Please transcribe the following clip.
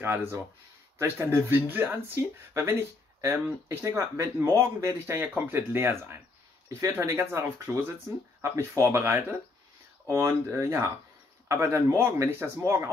Gerade so. Soll ich dann eine Windel anziehen? Weil wenn ich, ich denke mal, morgen werde ich dann ja komplett leer sein. Ich werde heute den ganzen Tag auf Klo sitzen, habe mich vorbereitet und ja, aber dann morgen, wenn ich das morgen